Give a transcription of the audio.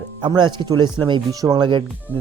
আমরা আজকে চলে এসেছিলাম এই বিশ্ব বাংলা গেট।